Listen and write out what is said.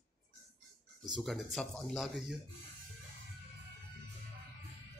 Das ist sogar eine Zapfanlage hier.